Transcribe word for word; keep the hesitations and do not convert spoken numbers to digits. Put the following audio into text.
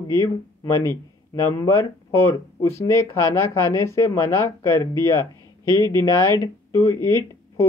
Give money. Number four, उसने खाना खाने से मना कर दिया। He denied to eat food.